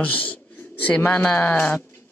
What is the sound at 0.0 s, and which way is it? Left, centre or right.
Speech, left.